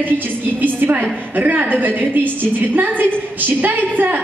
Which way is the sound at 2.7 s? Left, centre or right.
Right.